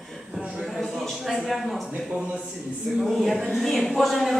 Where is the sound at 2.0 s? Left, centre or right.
Centre.